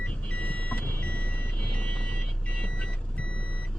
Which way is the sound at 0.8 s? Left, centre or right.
Left.